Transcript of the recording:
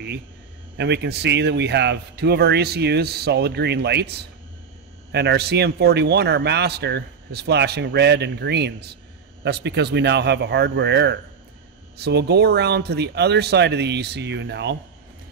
And we can see that we have two of our ECUs solid green lights, and our CM41, our master, is flashing red and greens. That's because we now have a hardware error. So we'll go around to the other side of the ECU now.